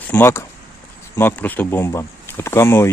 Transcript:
Смак просто бомба. От камео.